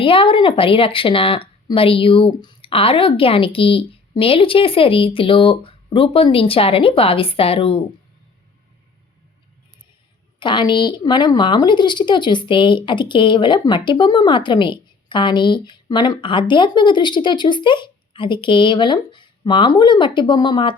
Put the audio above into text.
పర్యావరణ పరిరక్షణ మరియు ఆరోగ్యానికి మేలు చేసే రీతిలో రూపొందించారని భావిస్తారు. కానీ మనం మామూలు దృష్టితో చూస్తే అది కేవలం మట్టి బొమ్మ మాత్రమే. కానీ మనం ఆధ్యాత్మిక దృష్టితో చూస్తే అది కేవలం మామూలు మట్టి బొమ్మ.